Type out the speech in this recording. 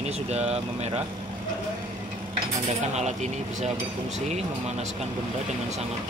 Ini sudah memerah, menandakan alat ini bisa berfungsi memanaskan benda dengan sangat.